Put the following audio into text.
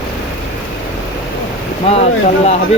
মাশাআল্লাহ।